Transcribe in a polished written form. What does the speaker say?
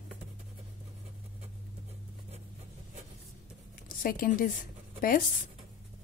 Second is pes.